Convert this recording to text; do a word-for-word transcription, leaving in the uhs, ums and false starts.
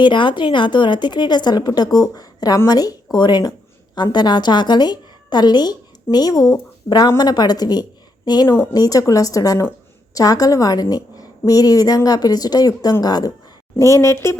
ఈ రాత్రి నాతో రతిక్రీడ సలుపుటకు రమ్మని కోరెను. అంతనా చాకలి, తల్లి, నీవు బ్రాహ్మణ పడతివి, నేను నీచకులస్థుడను, చాకలివాడిని. మీరు ఈ విధంగా పిలుచుట యుక్తం కాదు. నేనెట్టి.